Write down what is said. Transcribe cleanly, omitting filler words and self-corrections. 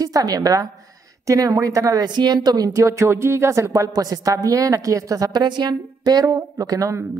Sí está bien, ¿verdad? Tiene memoria interna de 128 GB, el cual pues está bien, aquí estas aprecian, pero lo que no